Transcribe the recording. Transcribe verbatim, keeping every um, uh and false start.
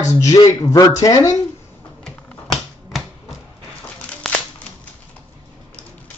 Jake Virtanen.